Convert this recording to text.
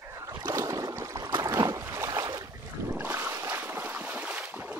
(no speech)